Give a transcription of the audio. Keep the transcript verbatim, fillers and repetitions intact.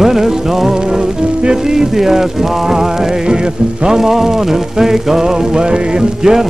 Goodness knows it's easy as pie. Come on and fake away. Get